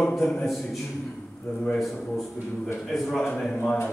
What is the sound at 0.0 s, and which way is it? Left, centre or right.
Speech, centre.